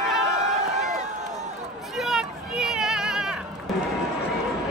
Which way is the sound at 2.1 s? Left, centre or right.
Centre.